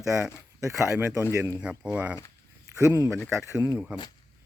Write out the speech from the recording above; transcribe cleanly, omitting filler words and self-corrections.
จะได้ขายไหมตอนเย็นครับ เพราะว่าครึ้มบรรยากาศครึ้มอยู่ครับ